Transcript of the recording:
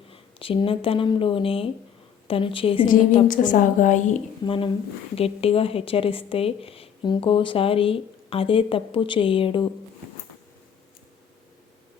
చిన్నతనంలోనే తను చేసిన తప్పును జీవించసాగాయి. మనం గట్టిగా హెచ్చరిస్తే ఇంకోసారి అదే తప్పు చేయడు.